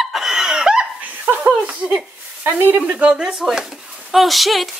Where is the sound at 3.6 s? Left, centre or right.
Centre.